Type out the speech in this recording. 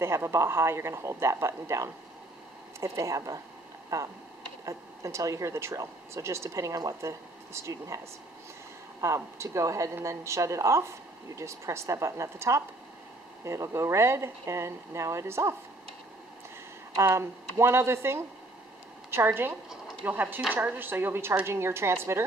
They have a Baha, you're going to hold that button down. If they have a until you hear the trill. So just depending on what the student has. To go ahead and then shut it off, you just press that button at the top. It'll go red, and now it is off. One other thing, charging. You'll have two chargers, so you'll be charging your transmitter.